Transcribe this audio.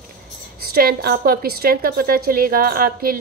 Strength, आपको आपकी strength का पता चलेगा, आपके।